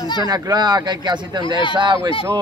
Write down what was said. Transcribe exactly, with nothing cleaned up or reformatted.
Zona cloaca, hay que hacer un desagüe.